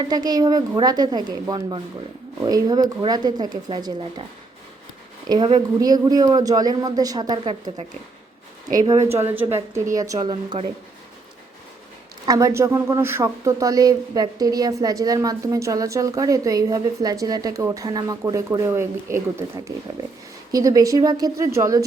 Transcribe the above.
এইভাবে ঘোরাতে থাকে বন বন করে, ও এইভাবে ঘোরাতে থাকে ফ্ল্যাজেলাটা, এভাবে ঘুরিয়ে ঘুরিয়ে ও জলের মধ্যে সাঁতার কাটতে থাকে। এইভাবে জলজ ব্যাকটেরিয়া চলন করে। আবার যখন কোনো শক্ত তলে ব্যাকটেরিয়া ফ্ল্যাজেলার মাধ্যমে চলাচল করে, তো এইভাবে ফ্ল্যাজেলাটাকে ওঠানামা করে করে ও এগোতে থাকে এইভাবে। কিন্তু বেশিরভাগ ক্ষেত্রে জলজ।